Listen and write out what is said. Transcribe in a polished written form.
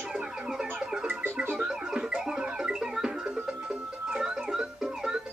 (no speech)